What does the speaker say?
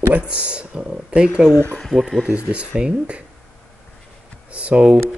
Let's take a look what is this thing. So